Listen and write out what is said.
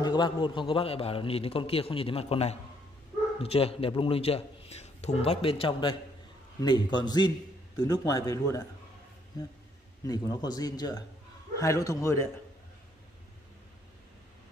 Như các bác luôn, không các bác lại bảo là nhìn thấy con kia không nhìn thấy mặt con này. Được chưa? Đẹp lung linh chưa? Thùng vách bên trong đây, nỉ còn zin từ nước ngoài về luôn ạ. Nỉ của nó còn zin chưa ạ? Hai lỗ thông hơi đấy ạ.